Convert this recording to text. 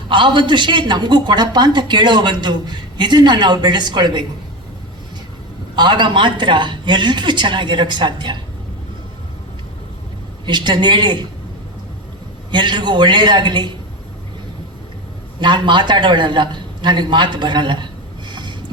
ಆ ಒಂದು ಶೇರ್ ನಮಗೂ ಕೊಡಪ್ಪ ಅಂತ ಕೇಳೋ ಒಂದು ಇದನ್ನು ನಾವು ಬೆಳೆಸ್ಕೊಳ್ಬೇಕು. ಆಗ ಮಾತ್ರ ಎಲ್ಲರೂ ಚೆನ್ನಾಗಿರೋಕ್ಕೆ ಸಾಧ್ಯ. ಇಷ್ಟನ್ನು ಹೇಳಿ ಎಲ್ರಿಗೂ ಒಳ್ಳೆಯದಾಗಲಿ. ನಾನು ಮಾತಾಡೋಳಲ್ಲ, ನನಗೆ ಮಾತು ಬರಲ್ಲ.